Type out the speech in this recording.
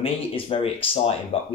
Me, it's very exciting, but we